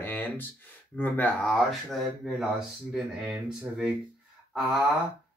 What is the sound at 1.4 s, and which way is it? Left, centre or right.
Speech, centre.